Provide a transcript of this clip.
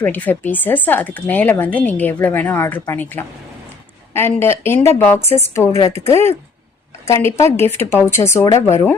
25 pieces. அதுக்கு மேலே வந்து நீங்கள் எவ்வளோ வேணால் ஆர்டர் பண்ணிக்கலாம். அண்டு இந்த பாக்ஸஸ் போடுறதுக்கு கண்டிப்பாக கிஃப்ட் பவுச்சஸோடு வரும்.